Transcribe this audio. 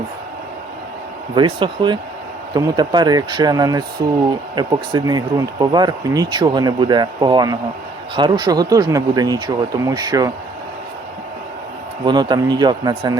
Висохли. Тому тепер, якщо я нанесу епоксидний ґрунт поверху, нічого не буде поганого. Хорошого теж не буде нічого, тому що воно там ніяк на це не.